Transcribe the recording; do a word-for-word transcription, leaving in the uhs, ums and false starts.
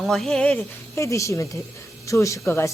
해, 해 드시면 되, 좋으실 것 같습니다.